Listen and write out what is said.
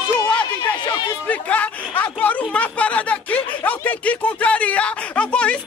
Suave, deixa eu te explicar. Agora uma parada aqui, eu tenho que contrariar. Eu vou.